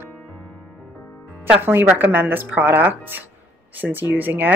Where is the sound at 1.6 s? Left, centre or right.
Right.